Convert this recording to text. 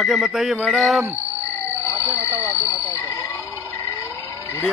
आगे मत आइए मैडम। आगे मत आओ, आगे मत आओ।